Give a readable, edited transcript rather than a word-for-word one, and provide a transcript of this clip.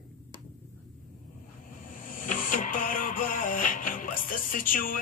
똑바로 봐. What's the situation?